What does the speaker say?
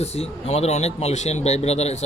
আমাদের অনেক মালয়েশিয়ান ভাই ব্রাদার।